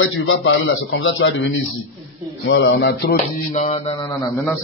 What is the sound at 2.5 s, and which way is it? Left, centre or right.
Music, left.